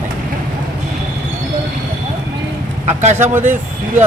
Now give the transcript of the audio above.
आकाशामध्ये सूर्य.